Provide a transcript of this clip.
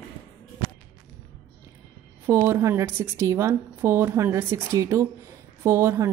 461, 462, 400.